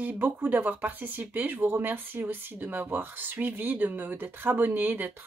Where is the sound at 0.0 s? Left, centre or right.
Right.